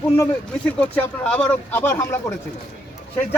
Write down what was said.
পূর্ণ মিছিল করছে, আপনারা আবার হামলা করেছেন। সেই।